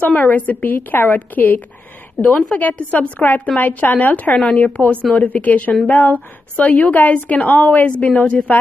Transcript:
Summer recipe, carrot cake. Don't forget to subscribe to my channel, turn on your post notification bell so you guys can always be notified.